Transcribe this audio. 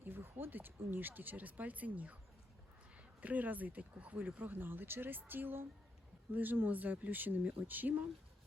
І виходить у ніжки через пальці ніг. Три рази таку хвилю прогнали через тіло. Лежимо з заплющеними очима.